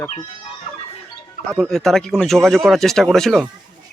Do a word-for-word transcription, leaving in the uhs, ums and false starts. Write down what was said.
তারা কি কোনো যোগাযোগ করার চেষ্টা করেছিল?